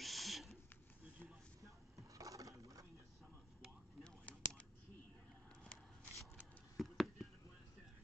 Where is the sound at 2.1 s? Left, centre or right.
Right.